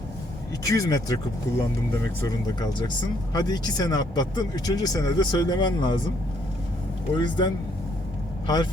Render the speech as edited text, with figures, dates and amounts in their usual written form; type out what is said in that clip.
200 metreküp kullandım demek zorunda kalacaksın. Hadi 2 sene atlattın. 3. senede söylemen lazım. O yüzden harf